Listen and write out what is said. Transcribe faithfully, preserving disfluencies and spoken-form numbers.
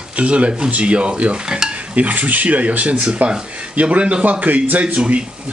就是来不及要要要出去了，要先吃饭，要不然的话可以再煮一。